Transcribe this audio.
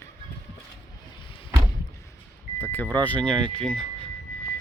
Таке враження, як він.